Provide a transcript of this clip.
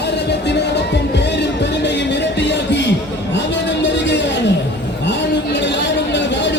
ആരവത്തിനോടൊപ്പം പേരും പെരുമയും ഇരട്ടിയാക്കി അവനും വരികയാണ്. ആണുങ്ങളിൽ ആണുങ്ങൾ.